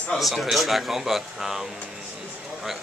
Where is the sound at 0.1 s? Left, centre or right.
Centre.